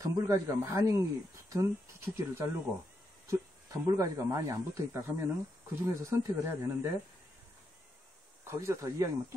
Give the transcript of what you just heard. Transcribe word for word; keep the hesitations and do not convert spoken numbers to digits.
덤불가지가 많이 붙은 주축지를 자르고 덤불가지가 많이 안 붙어 있다 하면은 그 중에서 선택을 해야 되는데, 거기서 더 이왕이면.